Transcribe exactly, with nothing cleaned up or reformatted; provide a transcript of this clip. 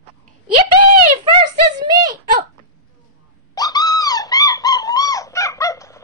Yippee! First is me! Oh.